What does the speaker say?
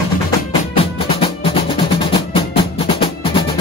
(no speech)